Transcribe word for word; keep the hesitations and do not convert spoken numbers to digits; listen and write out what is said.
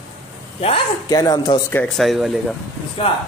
क्या क्या नाम था उसका एक्साइज वाले का? इसका?